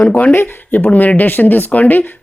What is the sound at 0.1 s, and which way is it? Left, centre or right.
A woman's voice, left.